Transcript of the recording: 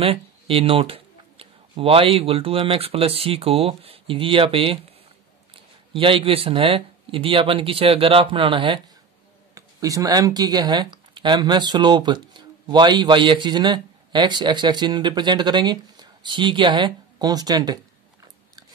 में a note। Y equal to m x plus c को यदि आप यह इक्वेशन है, यदि अपन किसी का ग्राफ बनाना है, इसमें m की क्या है, m है slope, y y axis ने, x x axis ने रिप्रेजेंट करेंगे, c क्या है कांस्टेंट।